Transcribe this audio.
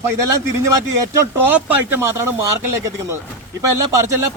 അപ്പൊ ഇതെല്ലാം തിരിഞ്ഞു മാറ്റി ഏറ്റവും ടോപ്പ് ഐറ്റം മാത്രമാണ് മാർക്കറ്റിലേക്ക് എത്തിക്കുന്നത്. ഇപ്പൊ എല്ലാം പറിച്ചെല്ലാം.